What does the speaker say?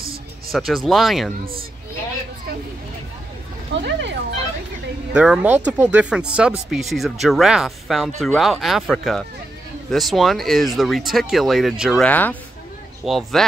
Such as lions. There are multiple different subspecies of giraffe found throughout Africa. This one is the reticulated giraffe, while that